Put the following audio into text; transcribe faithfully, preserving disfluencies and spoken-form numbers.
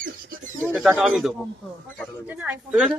সে টাকা আমি দেবো, ঠিক আছে?